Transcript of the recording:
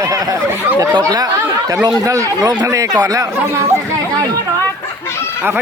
จะตกแล้ว จะลงทะเลก่อนแล้ว เข้ามาใกล้ๆกัน เอา